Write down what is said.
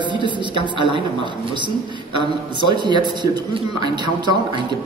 Sie das nicht ganz alleine machen müssen, sollte jetzt hier drüben ein Countdown eingebaut.